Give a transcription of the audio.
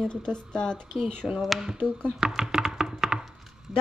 У меня тут остатки, еще новая бутылка.